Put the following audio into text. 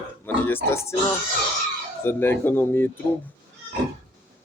У мене є та стіна. Це для економії труб.